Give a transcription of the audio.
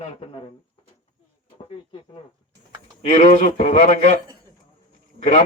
ఈరోజు ప్రధానంగా గ్రామ